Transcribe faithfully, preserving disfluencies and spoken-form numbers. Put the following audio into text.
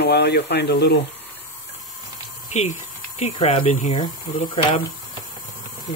A while you'll find a little pea, pea crab in here, a little crab.